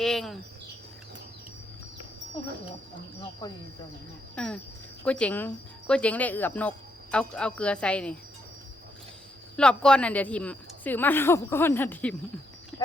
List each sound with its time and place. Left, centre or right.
0.0 s a sound: centre
3.4 s a woman's voice: centre
4.4 s speech: centre
9.6 s a woman's voice: centre